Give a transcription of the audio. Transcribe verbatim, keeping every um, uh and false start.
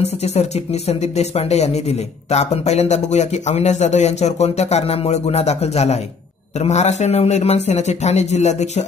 मनसेचे सरचिटणीस संदीप देशपांडे यांनी दिले. तर आपण पहिल्यांदा बघूया की अविनाश जाधव यांच्यावर कोणत्या कारणामुळे गुन्हा दाखल झाला आहे. तर महाराष्ट्र नवनिर्माण सेनाचे ठाणे जिल्हाध्यक्ष.